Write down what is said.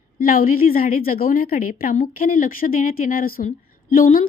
लावलेली झाडे जगवण्याकडे प्रामुख्याने लक्ष देण्यात येणार असून लोणंद.